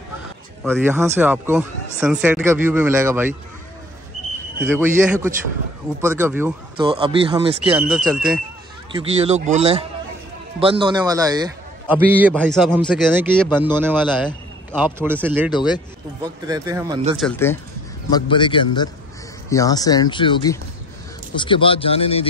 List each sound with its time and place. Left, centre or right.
0.7 s a man's voice: centre
4.6 s a man's voice: centre
7.9 s a man's voice: centre
8.9 s a man's voice: centre
17.2 s a man's voice: centre